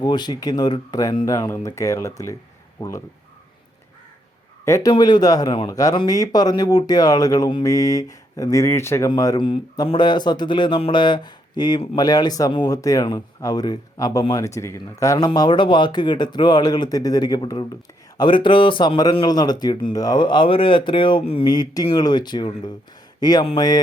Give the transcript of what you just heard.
ആഘോഷിക്കുന്ന ഒരു ട്രെൻഡാണ് ഇന്ന് കേരളത്തിൽ ഉള്ളത്. ഏറ്റവും വലിയ ഉദാഹരണമാണ്. കാരണം ഈ പറഞ്ഞു കൂട്ടിയ ആളുകളും ഈ നിരീക്ഷകന്മാരും നമ്മുടെ സത്യത്തിൽ നമ്മുടെ ഈ മലയാളി സമൂഹത്തെയാണ് അവർ അപമാനിച്ചിരിക്കുന്നത്. കാരണം അവരുടെ വാക്ക് കേട്ട് എത്രയോ ആളുകൾ തെറ്റിദ്ധരിക്കപ്പെട്ടിട്ടുണ്ട്. അവരെത്രയോ സമരങ്ങൾ നടത്തിയിട്ടുണ്ട്. അവർ എത്രയോ മീറ്റിങ്ങുകൾ വെച്ചുകൊണ്ട് ഈ അമ്മയെ.